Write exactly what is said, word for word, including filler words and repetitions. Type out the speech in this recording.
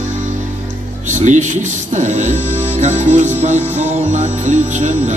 Sliši ste, kako z balkona kliče.